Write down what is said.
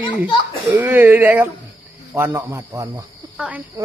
เอ้ย ได้ครับ อ่อนเนาะ มาดอ่อนบ่ อ่อน